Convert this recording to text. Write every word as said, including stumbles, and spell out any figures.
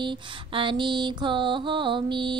อนีโคโหมิ